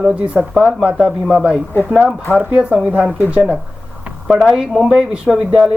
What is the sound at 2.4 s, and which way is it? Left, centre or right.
Speech, right.